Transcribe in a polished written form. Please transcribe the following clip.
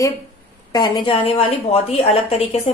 ये पहने जाने वाली बहुत ही अलग तरीके से।